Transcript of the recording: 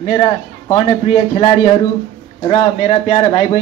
मेरा कर्णप्रिय खेलाडीहरू र मेरा प्यारा भाइ बहिनी।